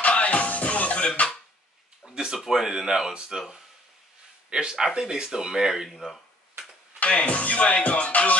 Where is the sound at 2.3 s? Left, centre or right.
Centre.